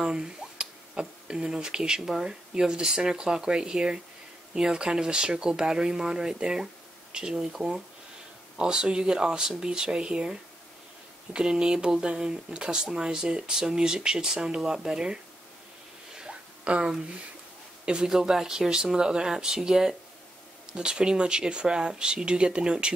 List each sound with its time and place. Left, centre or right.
0.0 s speech: centre
11.3 s speech: centre
16.2 s a sound: right
17.8 s speech: centre